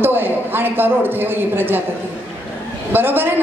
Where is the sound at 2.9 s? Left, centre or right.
Right.